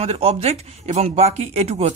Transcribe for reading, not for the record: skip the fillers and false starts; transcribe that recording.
আমাদের অবজেক্ট এবং বাকি এটুকু।